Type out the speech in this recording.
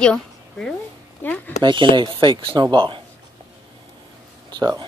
You. Really? Yeah. Making a fake snowball. So.